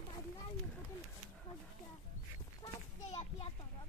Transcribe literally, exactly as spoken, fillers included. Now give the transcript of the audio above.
Normalnie potem chodzić. Patrzcie, jak ja to robię.